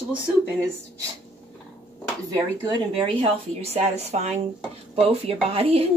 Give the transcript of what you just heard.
Soup, and it's very good and very healthy. You're satisfying both your body and